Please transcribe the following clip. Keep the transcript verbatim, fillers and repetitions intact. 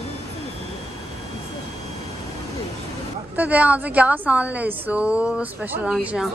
또 내가 아주 야상 레소 스페셜 안장.